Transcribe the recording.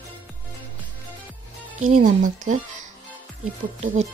ഇനി നമുക്ക് ഈ പുട്ടുകുറ്റി.